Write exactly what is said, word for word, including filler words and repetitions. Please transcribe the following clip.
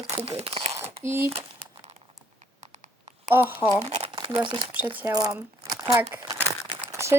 Być. I oho, chyba coś przecięłam. Tak. Trzy.